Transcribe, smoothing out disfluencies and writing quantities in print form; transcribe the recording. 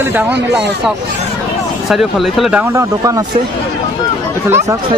ডাঙৰ মেলা হয়, চাওক চাৰিওফালে। ইফালে ডাঙৰ ডাঙৰ দোকান আছে, ইফালে চাওক।